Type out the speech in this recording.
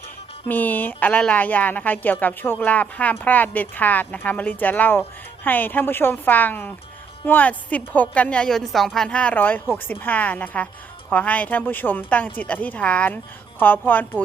มีอะไรลายานะคะ เกี่ยวกับโชคลาภห้ามพลาดเด็ดขาดนะคะมารีจะเล่าให้ท่านผู้ชมฟังงวด 16 กันยายน 2565 นะคะ ขอให้ท่านผู้ชมตั้งจิตอธิษฐาน ขอพรปู่